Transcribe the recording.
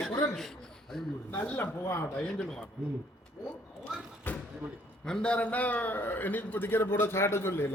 நல்லா போவாங்க ஏன் சொல்லுவாங்க. ரெண்டா ரெண்டா எனக்கு இப்போதைக்கு போட சாட்ட சொல்லல.